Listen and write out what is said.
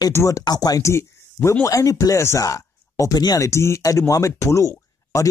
Edward Akwanti. Wei mu any players a ɔpanin a ne din de Mohamed Polo.